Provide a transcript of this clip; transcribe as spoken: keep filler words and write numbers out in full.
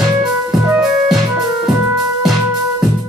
(no speech)